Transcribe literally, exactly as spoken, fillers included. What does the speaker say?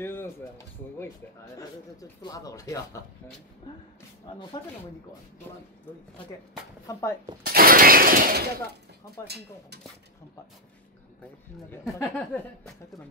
十分っすよ、もうすごいっすよ。あ、这这这不拉走了呀？あの酒飲みに行こう。ドラドリ酒乾杯。乾杯、乾杯、乾杯。乾杯。みんなで酒酒飲み。